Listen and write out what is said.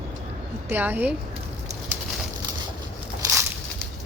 इथे आहे.